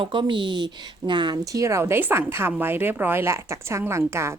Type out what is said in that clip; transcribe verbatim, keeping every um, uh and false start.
ก็มีงานที่เราได้สั่งทำไว้เรียบร้อยแล้วจากช่างลังกา